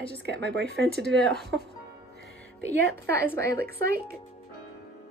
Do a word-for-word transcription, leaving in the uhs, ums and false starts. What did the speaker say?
I just get my boyfriend to do it all. But yep, that is what it looks like.